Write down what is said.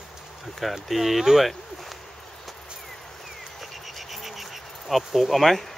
อากาศดีด้วย เอาปลูกเอาไหม